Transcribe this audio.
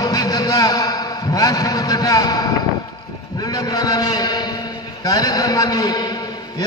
ప్రత్యేకంగా రాష్ట్రమంతటా freedom run అనే కార్యక్రమాన్ని.